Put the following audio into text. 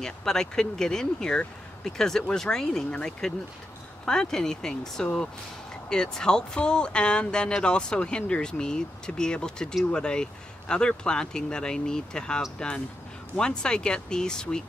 It. But I couldn't get in here because it was raining and I couldn't plant anything. So it's helpful, and then it also hinders me to be able to do other planting that I need to have done. Once I get these sweet